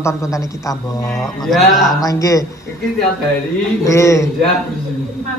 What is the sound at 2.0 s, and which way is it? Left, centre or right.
Speech, centre.